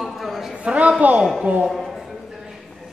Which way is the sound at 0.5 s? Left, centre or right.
Right.